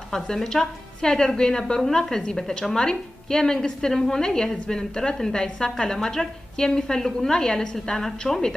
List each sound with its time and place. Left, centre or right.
0.1 s a woman's voice: centre